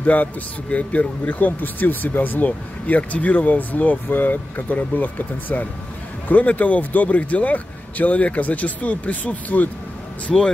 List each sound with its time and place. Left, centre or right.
0.0 s speech: left
10.3 s speech: centre